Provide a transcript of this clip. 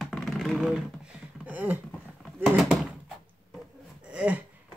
Ahí voy.